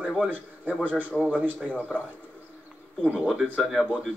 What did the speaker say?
Ne voliš, ne možeš ništa i napraviti. Puno odricanja vodi.